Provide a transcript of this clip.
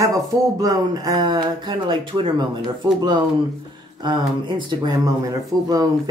Have a full-blown kind of like Twitter moment or full-blown Instagram moment or full-blown.